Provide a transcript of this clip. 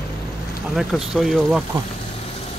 A nekad stoji ovako.